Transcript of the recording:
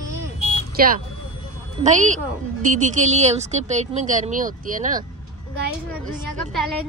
क्या भाई, दीदी के लिए उसके पेट में गर्मी होती है ना। गाइस मैं दुनिया का पहले।